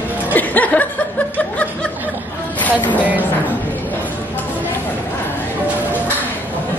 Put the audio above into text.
That's embarrassing.